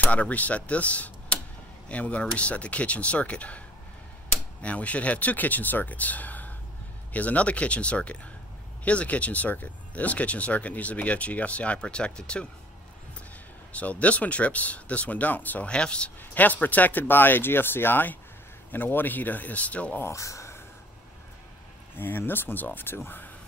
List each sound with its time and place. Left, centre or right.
0.0 s speech: left
13.7 s speech: left
16.2 s speech: left
20.1 s a sound: left
21.9 s speech: left